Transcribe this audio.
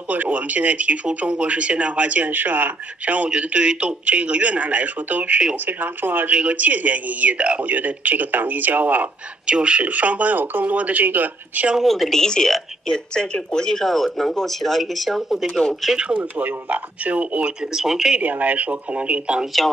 括我们现在提出中国式现代化建设啊，实际上我觉得对于这个越南来说都是有非常重要这个借鉴意义的。我觉得这个党际交往就是双方有更多的这个相互的理解，也在这国际上有能够起到一个相互的这种支撑的作用吧。所以我觉得从这一点来说，可能这个党际交往。